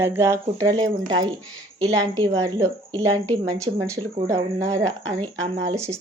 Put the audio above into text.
దగా, కుట్రలే ఉంటాయి. ఇలాంటి వారిలో ఇలాంటి మంచి మనుషులు కూడా ఉన్నారా అని ఆమె ఆలోచిస్తుంది.